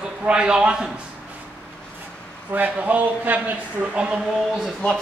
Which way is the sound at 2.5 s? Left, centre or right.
Right.